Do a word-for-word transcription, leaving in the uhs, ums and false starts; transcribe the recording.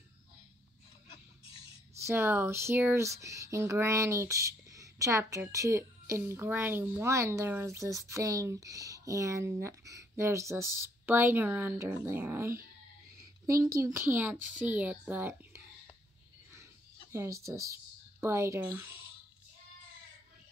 So here's in Granny ch- chapter two, in Granny one, there was this thing, and there's a spider under there. I think you can't see it, but there's the spider.